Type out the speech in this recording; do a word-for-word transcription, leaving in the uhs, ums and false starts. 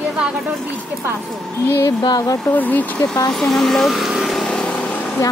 ये वागाटोर बीच के पास है। ये बागाटोर बीच के पास है हम लोग।